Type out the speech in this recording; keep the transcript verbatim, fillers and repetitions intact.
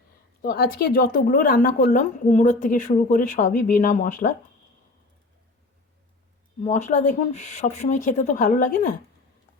তো আজকে যতগুলো রান্না করলাম, কুমড়োর থেকে শুরু করে সবই বিনা মশলা। মশলা দেখুন সবসময় খেতে তো ভালো লাগে না।